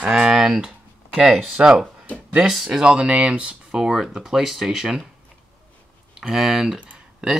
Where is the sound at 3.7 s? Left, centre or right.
Centre.